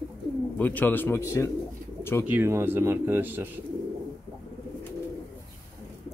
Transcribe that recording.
Bu çalışmak için çok iyi bir malzeme arkadaşlar.